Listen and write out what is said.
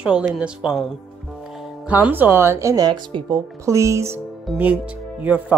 Controlling this phone, comes on and asks people, please mute your phone.